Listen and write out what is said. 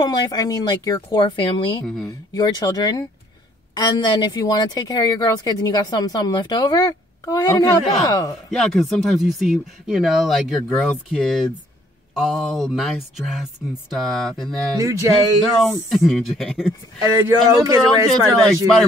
Home life, I mean like your core family, your children. And then if you want to take care of your girl's kids and you got something left over, go ahead and help out. Yeah, because sometimes you see, you know, like your girl's kids all nice dressed and stuff, and then new J's. Their own new J's. And then your own kids are wearing Spider-Man shoes.